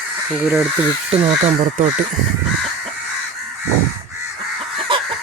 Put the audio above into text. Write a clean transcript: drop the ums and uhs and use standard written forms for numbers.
നമുക്കിവരെ അടുത്ത് വിട്ട് നോക്കാം പുറത്തോട്ട്.